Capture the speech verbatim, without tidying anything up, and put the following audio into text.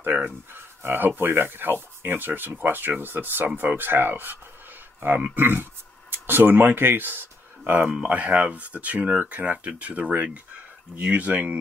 There, and uh, hopefully that could help answer some questions that some folks have. Um, so in my case, um, I have the tuner connected to the rig using